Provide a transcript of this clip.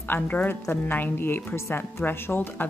Under the 98% threshold of